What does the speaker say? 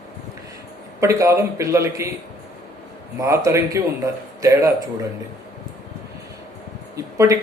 ఇప్పటి కాలం పిల్లలకి మా తరంకి ఉన్న తేడా చూడండి. ఇప్పటి.